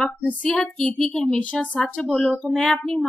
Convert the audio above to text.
वक्त नसीहत की थी कि हमेशा सच बोलो, तो मैं अपनी।